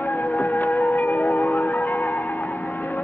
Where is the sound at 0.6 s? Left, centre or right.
Left.